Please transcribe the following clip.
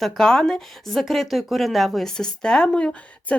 Стакани з закритою кореневою системою. Це